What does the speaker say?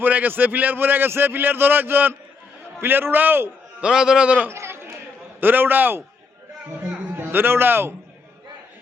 পড়ে গেছে, প্লেয়ার পড়ে গেছে, প্লেয়ার ধরো একজন, প্লেয়ার উড়াও, ধরো ধরো ধরো, ধরে উড়াও, ধরে উড়াও।